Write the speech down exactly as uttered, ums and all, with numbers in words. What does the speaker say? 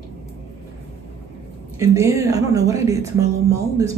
And then I don't know what I did to my little mole this